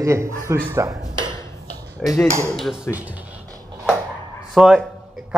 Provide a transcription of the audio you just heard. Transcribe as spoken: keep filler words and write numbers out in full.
এই যে সুইচটা, এই যে এই যে সুইচটা ছয়।